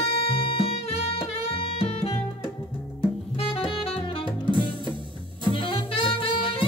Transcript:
(no speech)